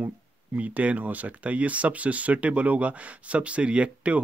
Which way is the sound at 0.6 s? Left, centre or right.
Right.